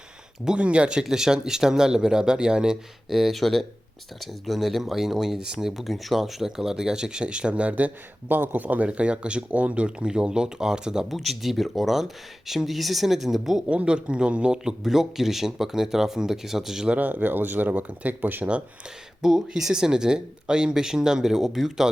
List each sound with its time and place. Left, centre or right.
0.4 s speech: right
3.1 s speech: centre
11.2 s speech: centre
13.7 s speech: right
16.9 s speech: right
19.2 s speech: centre